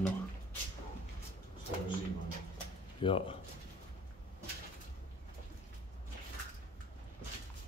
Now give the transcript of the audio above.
Noch. Ja.